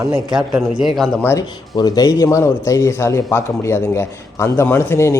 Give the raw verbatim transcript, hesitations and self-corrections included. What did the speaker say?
அண்ணன் கேப்டன் விஜயகாந்த மாதிரி ஒரு தைரியமான ஒரு தைரியசாலியை பார்க்க முடியாதுங்க. அந்த மனுஷனே.